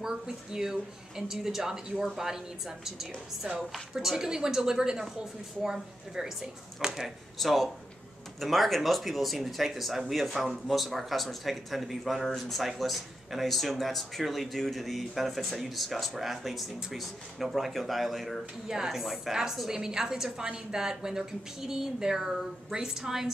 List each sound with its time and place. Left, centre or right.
0.0 s a woman's voice: centre